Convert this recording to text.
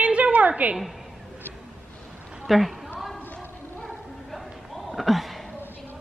Are working. They're.